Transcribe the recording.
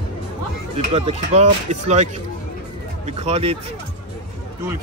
We've got the kebab. It's like, we call it dul.